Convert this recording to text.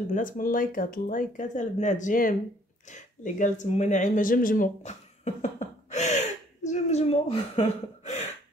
البنات من اللايكات، اللايكات البنات، j'aime اللي قالت أمي نعيمه جمجمو جمجمو.